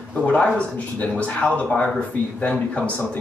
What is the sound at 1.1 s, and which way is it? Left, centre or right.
Speech, centre.